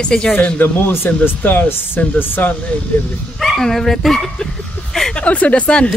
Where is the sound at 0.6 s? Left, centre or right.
Left.